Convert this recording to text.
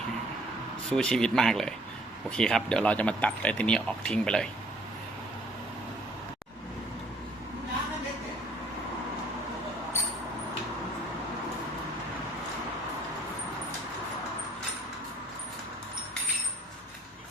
สู้ชีวิตมากเลย โอเคครับ เดี๋ยวเราจะมาตัดไอ้ทีนี้ออกทิ้งไปเลย